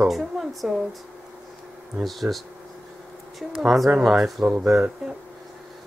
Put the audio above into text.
2 months old. He's just 2 months old. pondering Life a little bit. Yep.